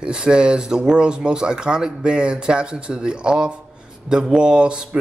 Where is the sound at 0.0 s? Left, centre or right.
Centre.